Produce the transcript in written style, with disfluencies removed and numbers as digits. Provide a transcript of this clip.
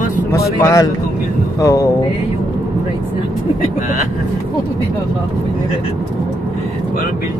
Mas mahal. 2 mil, no? Oo. Eh, yung rides natin. Ah, May nakakapoy. Parang.